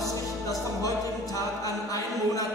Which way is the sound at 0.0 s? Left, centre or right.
Left.